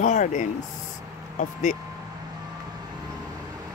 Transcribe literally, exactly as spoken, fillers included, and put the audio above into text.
Gardens of the.